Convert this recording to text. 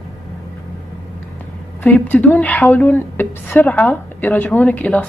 فيبتدون يحاولون بسرعة يرجعونك إلى.